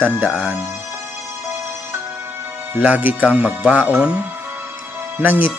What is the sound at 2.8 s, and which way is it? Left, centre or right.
Speech, right.